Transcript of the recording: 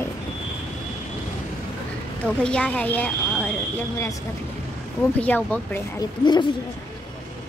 तो भैया है ये, और ये मेरा इसका भैया, वो भैया वो बहुत बड़े हैं, ये तो मेरा भैया है।